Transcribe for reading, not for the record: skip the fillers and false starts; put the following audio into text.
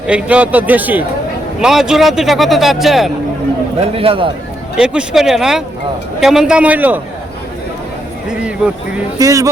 এইটা তো দেশি। মামা, জোড়া দুটা কত চাচ্ছেন? 42,000। 21 করে না? কেমন দাম হইলো? 30 32। 30।